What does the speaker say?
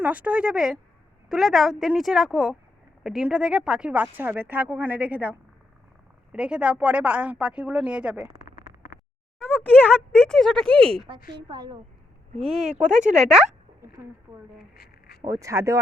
নষ্ট হয়ে যাবে, তুলে দাও, দিয়ে নিচে রাখো। ওই ডিমটা থেকে পাখির বাচ্চা হবে, থাক ওখানে রেখে দাও, রেখে দাও, পরে পাখিগুলো নিয়ে যাবে। বাবু কি হাত দিচ্ছিস, ওটা কি? পাখির পালক। এ কোথায় ছিল এটা? এখানে পড়ে। ও ছাদে।